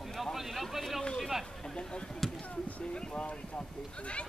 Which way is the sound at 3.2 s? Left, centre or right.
Left.